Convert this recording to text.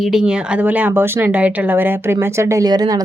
Bleeding, അതുപോലെ abortion ഉണ്ടായിട്ടുള്ളവർ, premature delivery.